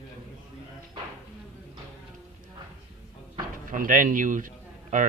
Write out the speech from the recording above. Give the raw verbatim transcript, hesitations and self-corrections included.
From then you are.